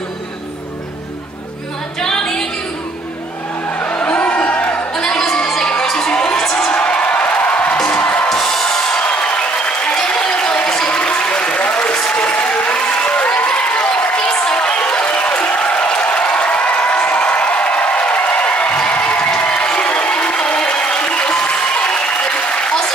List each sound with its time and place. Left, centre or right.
2.0 s music: centre
4.0 s music: left
4.4 s a sound: left
4.9 s music: centre
5.9 s a sound: centre
6.7 s music: left
7.7 s music: centre
8.0 s music: left
8.3 s music: centre
9.0 s applause: left
14.1 s a sound: centre
15.6 s applause: left
18.8 s crowd: left